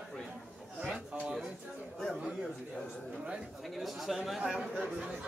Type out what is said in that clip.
How are we? All right. Thank you, Mr. Simon.